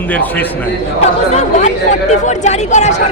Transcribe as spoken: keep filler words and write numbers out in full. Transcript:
শেষ নাই। One forty four জারি করা।